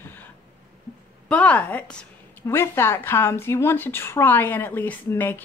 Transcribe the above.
But with that comes, you want to try and at least make